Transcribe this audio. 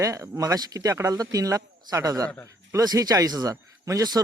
मगाशी किती आकडा आला होता? 3,60,000 प्लस हे 40,000 म्हणजे.